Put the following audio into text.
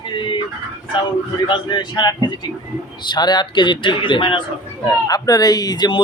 চাউল মুড়ি বাজলে 8.5 কেজি ঠিক। 8.5 কেজি টিকবে। মাইনাস হবে। হ্যাঁ, আপনার এই যে।